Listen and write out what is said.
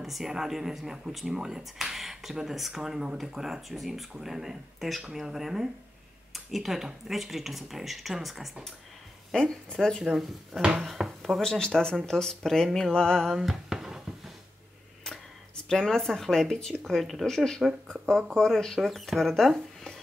Da se ja radujem jer sam ja kućni moljac. Treba da sklonim ovu dekoraciju, zimsko vreme, teško mi je vreme. I to je to. Već pričam sad previše. Čujemo se kasnije. E, sada ću da vam pokažem šta sam to spremila. Spremila sam hlebić koji je doduše još uvek, ova kora je još uvek tvrda.